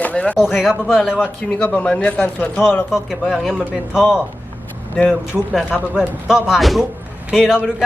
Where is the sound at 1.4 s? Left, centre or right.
Centre.